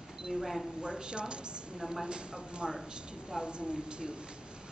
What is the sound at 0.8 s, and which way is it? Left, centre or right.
Speech, right.